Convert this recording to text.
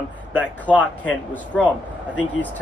that Clark Kent was from. I think his